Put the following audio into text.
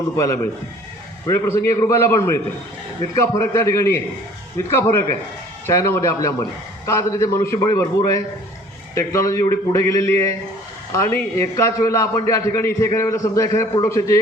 रुपयाला मिळते, वेळप्रसंगी 1 रुपयाला पण मिळते. इतका फरक त्या ठिकाणी आहे, इतका फरक आहे चायनामध्ये आपल्यामध्ये. का तर तिथे मनुष्यबळ भरपूर आहे, टेक्नॉलॉजी एवढी पुढे गेलेली आहे आणि एकाच वेळेला आपण त्या ठिकाणी इथे एखाद्या वेळेला समजा एखाद्या प्रोडक्शनचे.